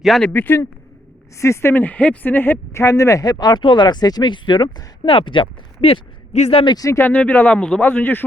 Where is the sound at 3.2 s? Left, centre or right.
Left.